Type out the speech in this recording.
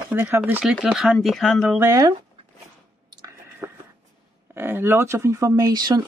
They have this little handy handle there. Lots of information.